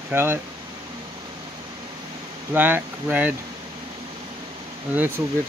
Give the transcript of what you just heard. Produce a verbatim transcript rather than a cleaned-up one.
Palette. Black, red, a little bit.